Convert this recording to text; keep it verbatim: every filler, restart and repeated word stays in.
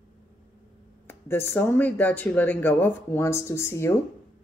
The soulmate that you're letting go of wants to see you.